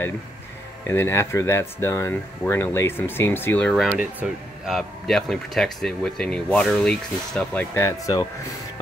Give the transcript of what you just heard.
And then after that's done, we're going to lay some seam sealer around it so it definitely protects it with any water leaks and stuff like that. So.